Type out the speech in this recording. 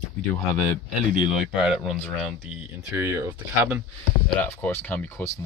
We do have a LED light bar that runs around the interior of the cabin. Now that of course can be customized.